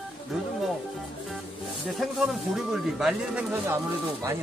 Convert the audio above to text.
요즘 뭐 이제 생선은 보리굴비, 말린 생선이 아무래도 많이.